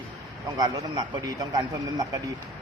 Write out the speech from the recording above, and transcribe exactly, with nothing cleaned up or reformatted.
ต้องการลดน้ำหนักก็ดี ต้องการเพิ่มน้ำหนักก็ดี